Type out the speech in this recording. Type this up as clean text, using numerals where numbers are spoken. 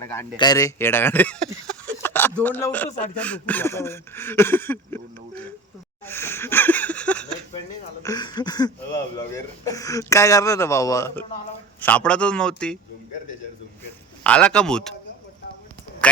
काय रे येडा गांडे? 2ला उठतो, 4:30 झोपून घेतला. काय करणार रे बाबा, सापडतच नव्हती. आला का भूत?